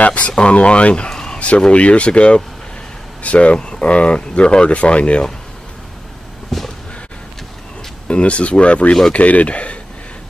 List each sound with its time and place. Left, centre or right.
0.0 s speech: left
1.1 s a sound: centre
1.7 s speech: left
3.5 s speech: left
6.5 s a sound: centre
8.1 s speech: left